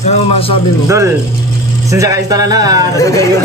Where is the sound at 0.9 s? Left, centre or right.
Centre.